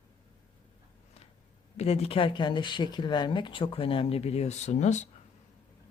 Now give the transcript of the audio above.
Bir de dikerken de şekil vermek çok önemli biliyorsunuz.